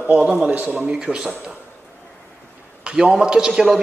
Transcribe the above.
Odam alayhissalomga ko'rsatdi. Qiyomatgacha keladigan.